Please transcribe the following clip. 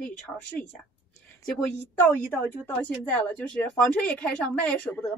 可以尝试一下。结果一道一道就到现在了，就是房车也开上，卖也舍不得。